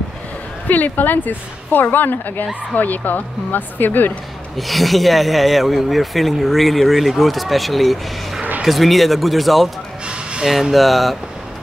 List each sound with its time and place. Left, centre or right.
0.7 s a woman's voice: left
4.6 s speech: centre
10.0 s a sound: right
10.4 s speech: centre